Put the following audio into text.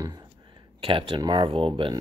Captain Marvel, but